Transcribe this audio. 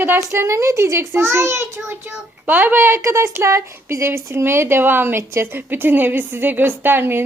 Arkadaşlarına ne diyeceksin şimdi? Bye çocuk. Bay bay arkadaşlar. Biz evi silmeye devam edeceğiz. Bütün evi size göstermeyelim.